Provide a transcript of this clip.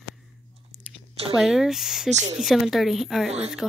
Players 6730. Alright, let's go.